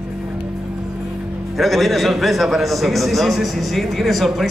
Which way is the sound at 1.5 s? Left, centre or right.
Centre.